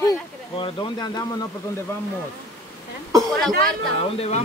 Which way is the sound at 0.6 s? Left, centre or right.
Left.